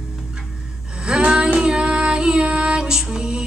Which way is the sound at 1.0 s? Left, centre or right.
Centre.